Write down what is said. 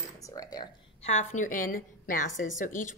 You can see right there, half Newton masses. So each